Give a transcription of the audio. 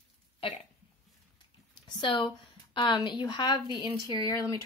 Okay. So you have the interior. Let me